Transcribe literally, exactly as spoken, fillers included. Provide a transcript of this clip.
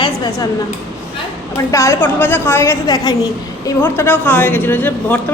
ব্যাস ব্যাস, আর না। আমার ডাল পটল ভাজা খাওয়া হয়ে গেছে, দেখাইনি। এই ভর্তাটাও খাওয়া হয়ে গেছিলো যে ভর্তা।